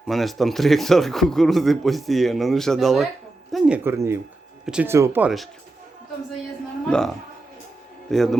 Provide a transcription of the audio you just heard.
У мене ж там 3 гектари кукурузи посіяно, ну ще далеко. Та ні, Корніївка. Чи цього Паришки. Там заїзд нормальний? Да. То я думаю,